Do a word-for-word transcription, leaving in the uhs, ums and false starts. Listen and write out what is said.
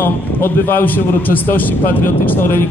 Odbywały się uroczystości patriotyczno-religijne.